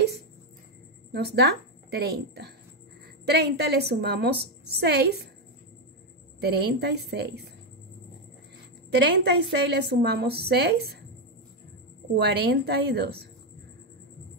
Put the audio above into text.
Nos da 30. 30 le sumamos 6, 36. 36 le sumamos 6, 42.